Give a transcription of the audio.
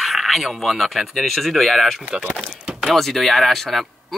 Hányan vannak lent, ugyanis az időjárás mutatom. Nem az időjárás, hanem